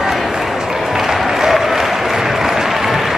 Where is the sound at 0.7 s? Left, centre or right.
Centre.